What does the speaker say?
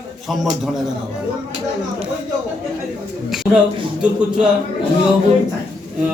সম্বর্ধনা জানানো হয়। আমরা উত্তর কচুয়া অমিয়বাবুর।